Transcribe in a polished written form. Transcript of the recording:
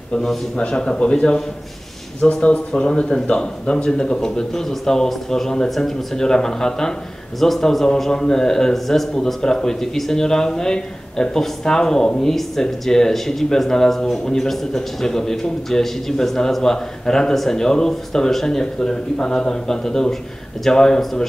Pełnomocnik marszałka powiedział, został stworzony ten dom, dom dziennego pobytu, zostało stworzone Centrum Seniora Manhattan, został założony zespół do spraw polityki senioralnej, powstało miejsce, gdzie siedzibę znalazł Uniwersytet Trzeciego Wieku, gdzie siedzibę znalazła Rada Seniorów, stowarzyszenie, w którym i pan Adam, i pan Tadeusz działają, stowarzyszenie.